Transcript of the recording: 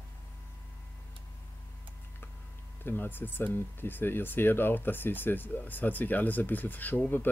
Dem hat jetzt dann diese, ihr seht auch, dass diese, es hat sich alles ein bisschen verschoben.